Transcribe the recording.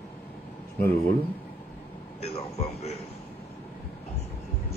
Je mets le volume. Les enfants peuvent.